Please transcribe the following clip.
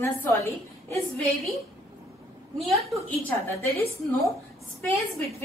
A solid is very near to each other. There is no space between.